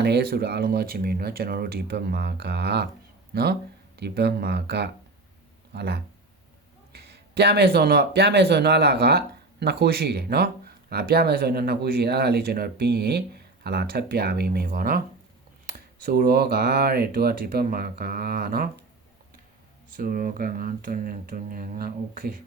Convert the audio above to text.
လဲဆိုတော့အားလုံးသောချင်းမြင်တော့ကျွန်တော်တို့ဒီဘက်မှာကနော်ဒီဘက်မှာကဟုတ်လားပြမယ်ဆိုတော့ဟာလာကနှစ်ခုရှိတယ်နော်။အာပြမယ်ဆိုရင်တော့နှစ်ခုရှိတယ်အဲ့ဒါလေးကျွန်တော်ပြီးရင်ဟာလာထပ်ပြပေးမယ်ပေါ့နော်ဆိုတော့ကတဲ့သူကဒီဘက်မှာကနော်ဆိုတော့က9 3 3 5 okay။